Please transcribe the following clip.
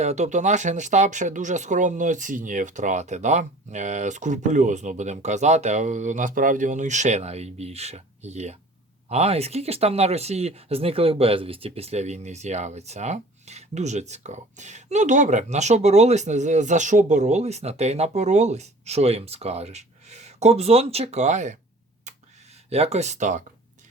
Тобто наш генштаб ще дуже скромно оцінює втрати, да? Скрупульозно будемо казати, а насправді воно і ще навіть більше є. А, і скільки ж там на Росії зниклих безвісті після війни з'явиться, а? Дуже цікаво. Ну добре, на що боролись, за що боролись, на те й напоролись. Що їм скажеш? Кобзон чекає. Якось так.